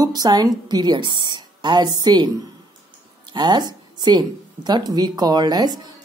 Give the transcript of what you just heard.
Groups and periods as same, that we called as.